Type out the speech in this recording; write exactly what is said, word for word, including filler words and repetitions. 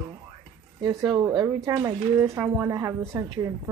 Yeah, so every time I do this, I want to have a sentry in front.